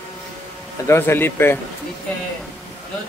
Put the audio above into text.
Entonces, Lipe.